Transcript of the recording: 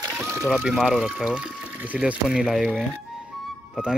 उसको थोड़ा बीमार हो रखा है वो, इसीलिए उसको नहीं लाए हुए हैं। पता नहीं।